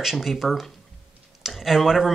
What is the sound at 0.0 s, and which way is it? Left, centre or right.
Speech, centre.